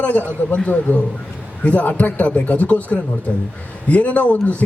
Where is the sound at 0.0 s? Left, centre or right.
Left.